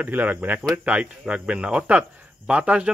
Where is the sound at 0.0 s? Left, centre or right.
Right.